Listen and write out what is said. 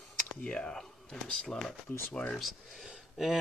Yeah, there's just a lot of loose wires.